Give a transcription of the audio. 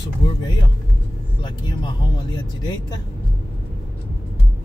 Subúrbio aí, ó. Plaquinha marrom ali à direita.